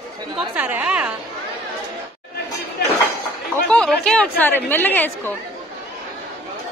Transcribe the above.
ఇంకొకసారి ఒకే ఒకసారి మెల్లగా వేసుకో.